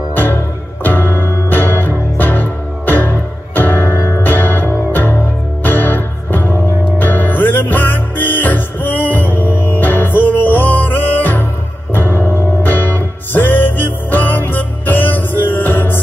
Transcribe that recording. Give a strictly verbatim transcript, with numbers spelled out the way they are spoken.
Well, it might be a spoonful of water, save you from the desert.